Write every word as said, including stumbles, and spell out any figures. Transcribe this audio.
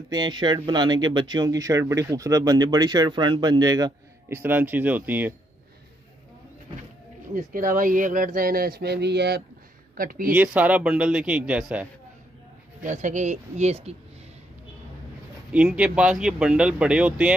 हैं शर्ट बनाने के, बच्चियों की शर्ट बड़ी खूबसूरत बन जाए, बड़ी शर्ट फ्रंट बन जाएगा, इस तरह चीज़ें होती हैं। इसके अलावा ये अगला डिज़ाइन है, इसमें भी है कट पीस। ये सारा बंडल देखिए एक जैसा है, जैसा कि ये इसकी इनके पास ये बंडल बड़े होते हैं।